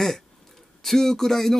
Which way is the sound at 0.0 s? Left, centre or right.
Centre.